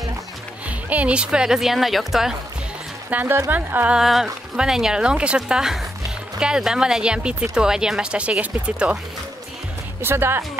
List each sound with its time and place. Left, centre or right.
0.7 s speech: centre
3.1 s speech: right
4.0 s speech: centre
10.0 s speech: right